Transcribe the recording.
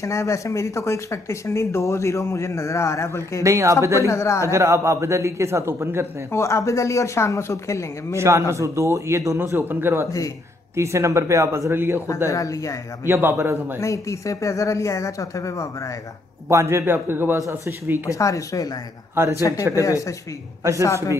है। वैसे मेरी तो कोई एक्सपेक्टेशन नहीं, 2-0 मुझे नजर आ रहा है, बल्कि नहीं आबिद अली, अगर आप आबिद अली के साथ ओपन करते हैं, वो आबिद अली और शान मसूद खेलेंगे। शान मसूद दो, ये दोनों से ओपन करवाते हैं। तीसरे नंबर पे आप अजहर अली या खुद अजहर अली आएगा या बाबर आजम आएगा? नहीं, तीसरे पे अजहर अली आएगा, चौथे पे बाबर आएगा, पांचवे पे आपके पास असद शफीक है, हारिस सोहेल आएगा, हारिस सोहेल छठे पे, असद शफीक।